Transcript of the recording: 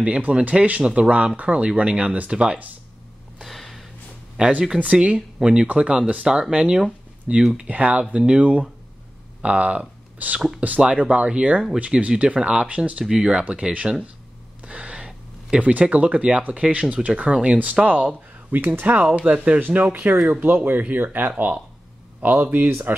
The implementation of the ROM currently running on this device. As you can see, when you click on the Start menu, you have the new slider bar here, which gives you different options to view your applications. If we take a look at the applications which are currently installed, we can tell that there's no carrier bloatware here at all. All of these are